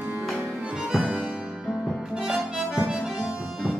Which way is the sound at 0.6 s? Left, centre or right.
Centre.